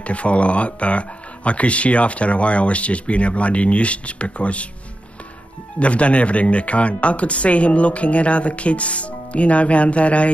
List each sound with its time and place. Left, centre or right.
0.0 s speech: left
5.8 s speech: left